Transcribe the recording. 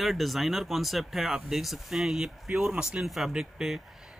Designer concept है, आप देख सकते हैं ये pure muslin fabric पे।